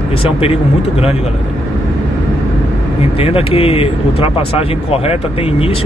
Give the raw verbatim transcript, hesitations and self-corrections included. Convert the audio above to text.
Esse é um perigo muito grande, galera. Entenda que ultrapassagem correta tem início.